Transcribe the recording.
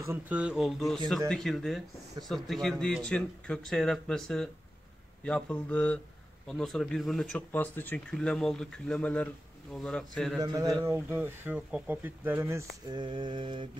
Sıkıntı oldu. Dikimde Sık dikildi. Sık dikildiği için kök seyreltmesi yapıldı. Ondan sonra birbirine çok bastığı için külleme oldu. Küllemeler olarak seyreltildi. Küllemeler oldu. Şu kokopitlerimiz.